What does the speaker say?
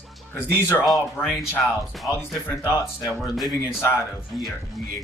Because these are all brainchilds, all these different thoughts that we're living inside of. We